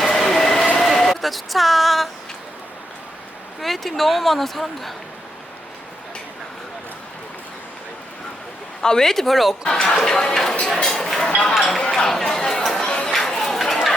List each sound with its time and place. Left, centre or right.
0.0 s train: centre
0.9 s speech: centre
3.6 s speech: centre
8.8 s speech: centre
9.6 s speech: centre
11.5 s speech: centre
11.8 s speech: centre
12.7 s chatter: centre
13.1 s chatter: centre